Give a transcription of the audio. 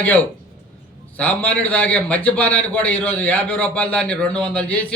తాగావు. సామాన్యుడు తాగే మద్యపానాన్ని కూడా ఈరోజు 50 రూపాయలు దాన్ని 200 చేసి.